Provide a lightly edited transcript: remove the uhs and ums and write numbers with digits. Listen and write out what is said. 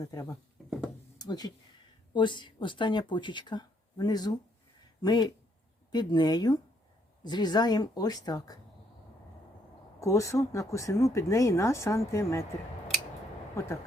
Не треба. Значить, ось остання почечка внизу. Ми під нею зрізаємо ось так. Косо на косину під неї на сантиметр. Отак.